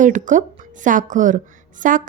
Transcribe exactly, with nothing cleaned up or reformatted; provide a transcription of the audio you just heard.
Cup साखर. साखर.